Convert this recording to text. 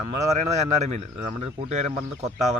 നമ്മൾ പറയണത് കണ്ണാടി മീൻ, നമ്മുടെ ഒരു കൂട്ടുകാരൻ പറഞ്ഞത് കൊത്താവ.